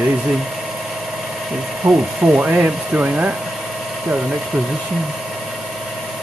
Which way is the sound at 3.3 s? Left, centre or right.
Centre.